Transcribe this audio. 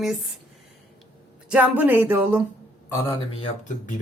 Can bu neydi oğlum? Anneannemin yaptığı biber.